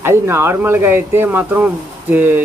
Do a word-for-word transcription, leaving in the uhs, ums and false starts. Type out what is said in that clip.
అది నార్మల్గా అయితే మాత్రం.